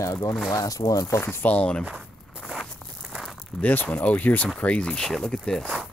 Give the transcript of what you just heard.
Now going to the last one. Fluffy's following him. This one. Oh, here's some crazy shit. Look at this.